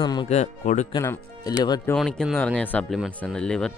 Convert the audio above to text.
നമുക്ക് കൊടുക്കണം. Liver tonic എന്ന് പറഞ്ഞ സപ്ലിമെൻറ്റ്സ് ഉണ്ട്. ലിവർ